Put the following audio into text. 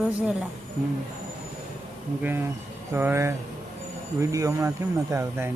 રોઝેલા. કે તો હવે વિડીયો હમણાં કેમ નતા આવતા?